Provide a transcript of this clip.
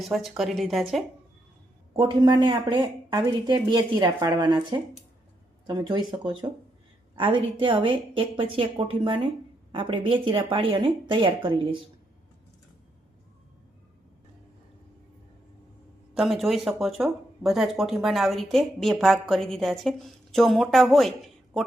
સ્વચ્છ કરી લીધા છે. કોઠીંબાને આપણે આવી રીતે બે ચીરા પાડવાના છે. તમે જોઈ શકો છો. આવી રીતે હવે એક પછી એક કોઠીંબાને આપણે બે ચીરા પાડી અને તૈયાર કરી લઈશું. તમે જોઈ શકો છો, બધા જ કોઠીંબાને આવી રીતે બે ભાગ કરી દીધા છે. જો મોટા હોય.